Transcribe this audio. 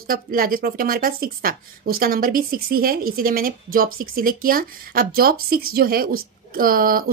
उसका largest profit हमारे पास 6 था, उसका नंबर भी 6 ही है, इसीलिए मैंने जॉब 6 सिलेक्ट किया। अब जॉब 6 जो है।